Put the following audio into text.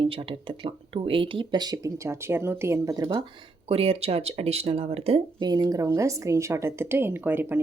Screenshot எடுத்துக்கலாம். 280 plus shipping charge, 280 ரூபா courier charge அடிஷ்னலாக வருது. வேணுங்கிறவங்க ஸ்க்ரீன்ஷாட் எடுத்துகிட்டு என்கொயரி பண்ணி.